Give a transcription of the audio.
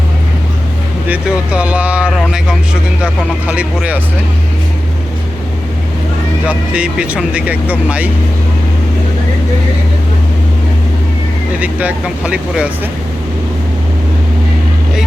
দ্বিতীয় তলার অনেক অংশ কিন্তু এখনো খালি পড়ে আছে, যাত্রী পেছন দিকে একদম নাই, এদিকটা একদম খালি পড়ে আছে। এই।